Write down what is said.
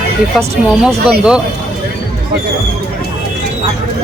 ಈ ಫಸ್ಟ್ ಮೋಮೋಸ್ ಬಂದು.